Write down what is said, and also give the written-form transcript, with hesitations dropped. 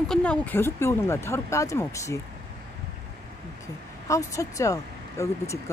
끝나고 계속 비 오는 것 같아. 하루 빠짐없이. 이렇게 하우스 쳤죠? 여기도 지금.